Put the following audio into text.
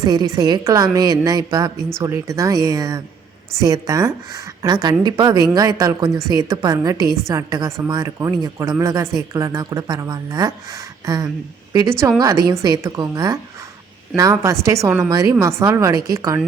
சரி சேர்க்கலாமே என்ன இப்போ அப்படின்னு சொல்லிட்டு தான் சேர்த்தேன். ஆனால் கண்டிப்பாக வெங்காயத்தாள் கொஞ்சம் சேர்த்து பாருங்கள், டேஸ்ட் அட்டகாசமாக இருக்கும். நீங்கள் குடமிளகா சேர்க்கலன்னா கூட பரவாயில்ல, பிடிச்சவங்க அதையும் சேர்த்துக்கோங்க. நான் ஃபஸ்ட்டே சொன்ன மாதிரி மசால் வடைக்கு.